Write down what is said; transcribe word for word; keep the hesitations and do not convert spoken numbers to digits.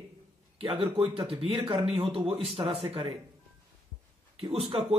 कि अगर कोई तदबीर करनी हो तो वो इस तरह से करे कि उसका कोई।